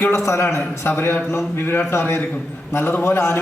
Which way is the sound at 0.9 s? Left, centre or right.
Left.